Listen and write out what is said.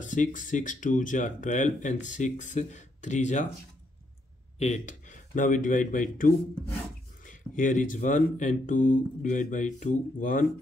6, 6 2 ja 12 and 6 3 ja 8. Now we divide by 2. Here is 1 and 2 divided by 2 1.